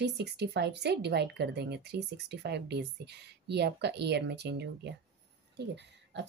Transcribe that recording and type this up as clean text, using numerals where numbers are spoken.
365 से डिवाइड कर देंगे, 365 डेज से, ये आपका ईयर में चेंज हो गया, ठीक है। अब।